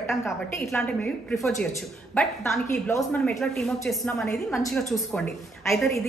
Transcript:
కాబట్టి ఇట్లాంటివి మేము ప్రిఫర్ చేయొచ్చు. బట్ దానికి బ్లౌజ్ మనం ఎట్లా టీమప్ చేస్తున్నాం అనేది మంచిగా చూసుకోండి. ఐదర్ ఇది.